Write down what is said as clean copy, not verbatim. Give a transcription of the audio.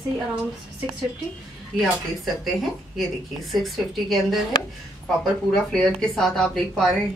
Around 650। ये आप देख सकते हैं, ये देखिए 650 के अंदर है, प्रॉपर पूरा फ्लेयर के साथ आप देख पा रहे हैं।